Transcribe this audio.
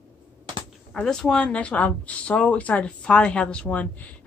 Alright, this one, next one, I'm so excited to finally have this one.